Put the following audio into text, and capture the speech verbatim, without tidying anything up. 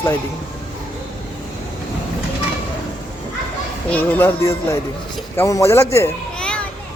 Sliding, roller দিয়ে sliding. কেমন মজা লাগছে?